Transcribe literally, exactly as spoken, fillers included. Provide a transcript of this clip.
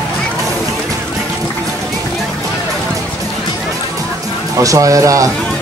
Og så er der.